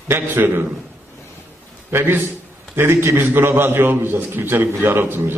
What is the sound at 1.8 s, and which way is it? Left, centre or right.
A man's voice, right.